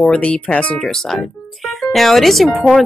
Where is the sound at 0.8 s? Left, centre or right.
Centre.